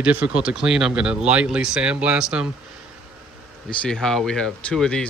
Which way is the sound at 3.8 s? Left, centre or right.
Centre.